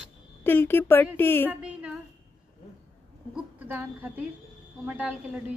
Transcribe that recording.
तिल की पट्टी। गुप्त दान खातिर ओमे डाल के लड्डू।